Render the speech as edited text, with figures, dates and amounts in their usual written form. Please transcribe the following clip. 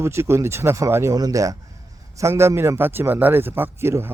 찍고 있는데 전화가 많이 오는데 상담비는 받지만 나라에서 받기로.